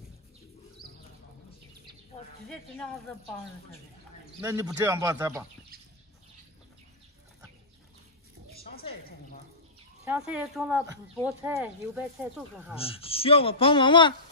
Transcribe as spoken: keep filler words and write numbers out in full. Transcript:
我直接这两个是帮着他的。那你不这样绑咋绑？香菜也种吗？香菜也种了，菠菜、油白菜都种上了。需要我帮忙吗？